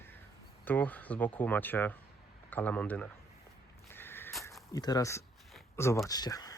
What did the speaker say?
Tu z boku macie kalamondynę. I teraz zobaczcie.